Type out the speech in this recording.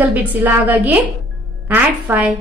Bits ಇಲ್ಲ, ಹಾಗಾಗಿ add 5.